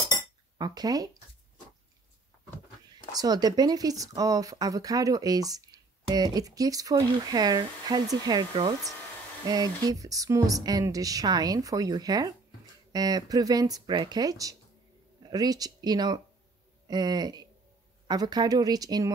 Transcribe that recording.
Okay, so the benefits of avocado is it gives for your hair healthy hair growth, give smooth and shine for your hair, prevents breakage, rich, avocado rich in.